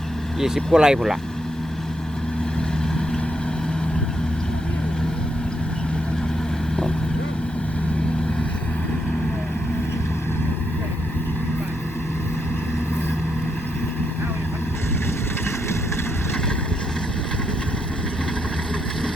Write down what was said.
20 กว่าไร่พุ่นละ